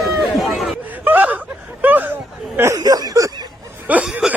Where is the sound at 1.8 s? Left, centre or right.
Right.